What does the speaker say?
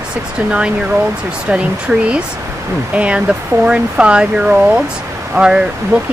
6 to 9-year-olds are studying trees, and the 4 and 5-year-olds are looking.